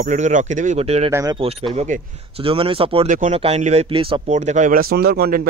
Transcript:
Upload କରି ରଖିଦେବି, ଗୋଟେ ଗୋଟେ ଟାଇମ୍ରେ ପୋଷ୍ଟ କରିବି। ଓକେ, ସୋ ଯେଉଁମାନେ ବି ସପୋର୍ଟ ଦେଖୁନ, କାଇଣ୍ଡଲି ଭାଇ ପ୍ଲିଜ୍ ସପୋର୍ଟ ଦେଖ ଏଭଳିଆ ସୁନ୍ଦର କଣ୍ଟେଣ୍ଟ।